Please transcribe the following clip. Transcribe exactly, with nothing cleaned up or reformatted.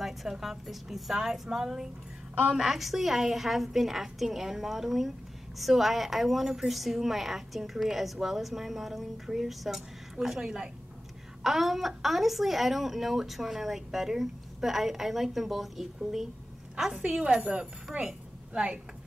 Like to accomplish besides modeling? Um, actually, I have been acting and modeling. So I, I want to pursue my acting career as well as my modeling career. So, which one you like? Um, honestly, I don't know which one I like better, but I, I like them both equally. I see you as a print, like.